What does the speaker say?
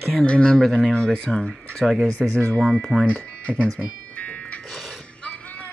Can't remember the name of the song, so I guess this is 1 point against me.